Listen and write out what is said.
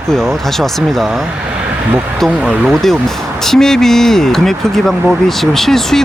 고요. 다시 왔습니다. 목동 로데오. 티맵이 금액 표기 방법이 지금 실수입.